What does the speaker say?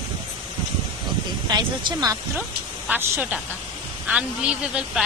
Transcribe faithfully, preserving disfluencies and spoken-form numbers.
ওকে, price হচ্ছে মাত্র পাঁচশো টাকা, আনবিলিভেবল।